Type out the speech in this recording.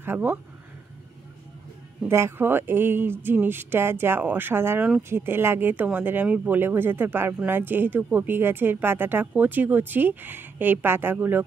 খাবো। দেখো এই জিনিসটা যা অসাধারণ খেতে লাগে, তোমাদের আমি বলে বোঝাতে পারবো না। যেহেতু কপি গাছের পাতাটা কচি কচি, এই পাতাগুলো।